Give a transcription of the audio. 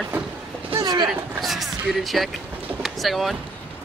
Scooter check. Second one.